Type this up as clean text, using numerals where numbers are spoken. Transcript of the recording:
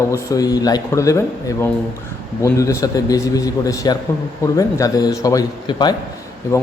অবশ্যই লাইক করে দেবেন এবং বন্ধুদের সাথে বেশি বেশি করে শেয়ার করবেন যাতে সবাই দেখতে পায়। এবং।